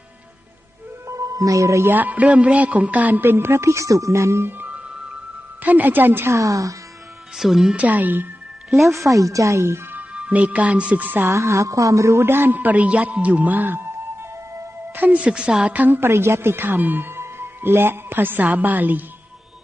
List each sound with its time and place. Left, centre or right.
1.0 s music: right
1.9 s a man's voice: right
4.4 s music: right
5.6 s a man's voice: right
6.3 s speech: right
7.3 s speech: centre
7.8 s a man's voice: right
8.9 s speech: right
9.9 s a woman's voice: right
11.3 s a man's voice: right
14.9 s a woman's voice: right
16.0 s speech: right